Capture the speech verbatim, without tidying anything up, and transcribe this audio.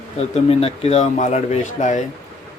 तर तुम्ही नक्की जावा, मालाड वेस्टला आहे.